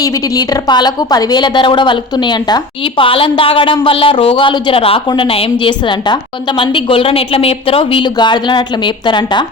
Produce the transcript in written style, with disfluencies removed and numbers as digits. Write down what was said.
వీటి లీటర్ పాలకు 10,000 ధర కూడా వలుకుతున్నాయంట. ఈ పాలను తాగడం వల్ల రోగాలు జర రాకుండా నయం చేస్తుందంట. కొంతమంది గొర్రెలను ఎట్లా మేపుతారో వీళ్ళు గాడిదలను అట్లా మేపుతారంట.